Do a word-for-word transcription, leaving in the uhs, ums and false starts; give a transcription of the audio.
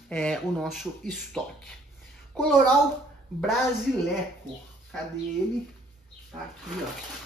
É, o nosso estoque. Coloral Brasileco. Cadê ele? Tá aqui, ó.